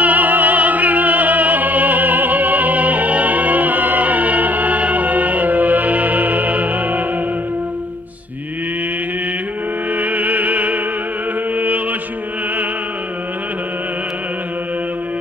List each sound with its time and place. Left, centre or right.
0.0 s opera: right
9.9 s music: right
11.5 s mantra: right